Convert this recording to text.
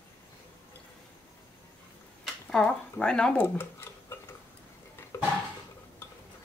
Ó, vai não, bobo.